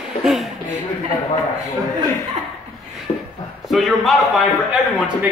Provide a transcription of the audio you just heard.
So you're modifying for everyone to make